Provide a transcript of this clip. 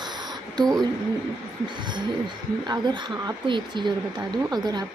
तो अगर हाँ, आपको एक चीज़ और बता दूं, अगर आप।